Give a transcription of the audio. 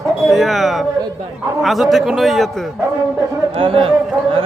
ইয়া আজতে কোনো ইয়েতে।